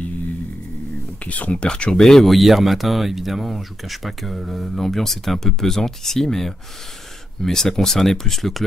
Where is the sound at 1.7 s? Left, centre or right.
Left.